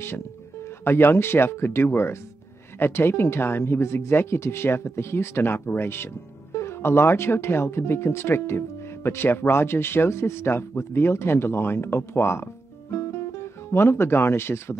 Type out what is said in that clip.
A young chef could do worse. At taping time, he was executive chef at the Houston operation. A large hotel can be constrictive, but Chef Rogers shows his stuff with veal tenderloin au poivre. One of the garnishes for the